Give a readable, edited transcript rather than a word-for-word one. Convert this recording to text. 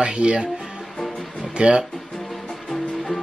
Here. Okay.